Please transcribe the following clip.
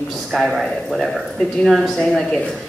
Skyride it, whatever. But do you know what I'm saying? Like it.